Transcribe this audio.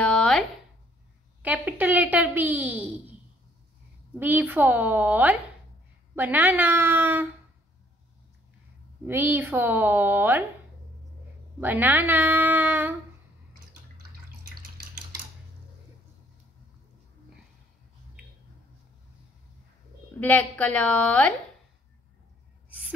Capital letter B. B for banana. B for banana. Black color.